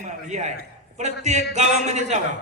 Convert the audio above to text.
हे आहे. प्रत्येक गावामध्ये जावा.